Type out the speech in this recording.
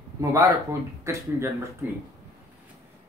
मुबारक हो Krishna Janmashtami.